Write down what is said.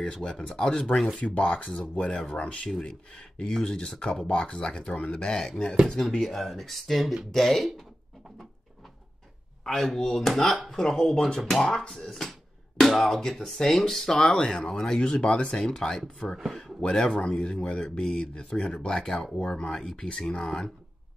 Weapons, I'll just bring a few boxes of whatever I'm shooting. Usually just a couple boxes, I can throw them in the bag. Now, if it's going to be an extended day, I will not put a whole bunch of boxes, but I'll get the same style ammo, and I usually buy the same type for whatever I'm using, whether it be the 300 Blackout or my EPC9.